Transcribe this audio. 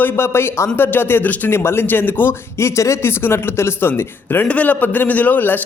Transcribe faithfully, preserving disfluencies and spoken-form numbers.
తోయిబాపై అంతర్జాతీయ దృష్టిని మళ్లించేందుకు ఈ చర్య తీసుకున్నట్లు తెలుస్తోంది. రెండు వేల పద్దెనిమిదిలో.